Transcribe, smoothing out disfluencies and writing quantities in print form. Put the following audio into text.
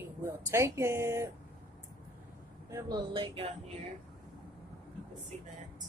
We'll take it. We have a little lake out here. You can see that.